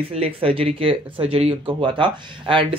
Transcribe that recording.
Recently एक surgery उनको हुआ था एंड।